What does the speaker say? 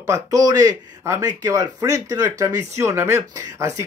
Pastores, amén, que va al frente de nuestra misión, amén. Así.